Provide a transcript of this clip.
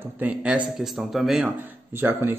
Então tem essa questão também, ó. Já conectei.